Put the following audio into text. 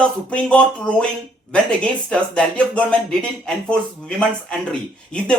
The Supreme Court ruling went against us, the LDF government didn't enforce women's entry. If they